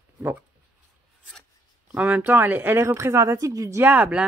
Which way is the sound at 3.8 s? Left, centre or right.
Right.